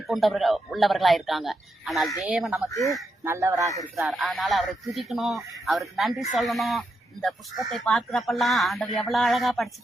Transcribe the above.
கொண்டவர்கள் உள்ளவர்களா இருக்காங்க. ஆனால் தேவன் நமக்கு நல்லவராக இருக்கிறார். அதனால அவரை துதிக்கணும், அவருக்கு நன்றி சொல்லணும். இந்த புஷ்பத்தை பார்க்கிறப்பெல்லாம் ஆண்டவர் எவ்வளவு அழகா படிச்சு.